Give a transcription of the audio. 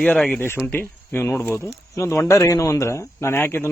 Clear ಆಗಿದೆ ಶುಂಠಿ, ನೀವು ನೋಡ್ಬೋದು. ಇನ್ನೊಂದು ವಂಡರ್ ಏನು ಅಂದ್ರೆ, ನಾನು ಯಾಕೆ ಇದನ್ನ